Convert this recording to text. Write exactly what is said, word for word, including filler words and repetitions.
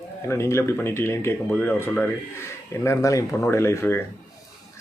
ஏன்னா நீங்களே இப்படி பண்ணிட்டீங்களேன்னு கேட்கும்போது அவர் சொல்கிறாரு, என்ன இருந்தாலும் என் பொண்ணோட லைஃபு.